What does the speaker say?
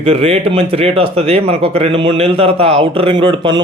Rate మంచి rate వస్తుంది. మనకు ఒక 2-3 నెలల తర్వాత outer ring road పనులు.